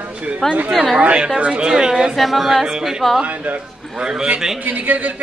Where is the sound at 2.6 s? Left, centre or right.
Centre.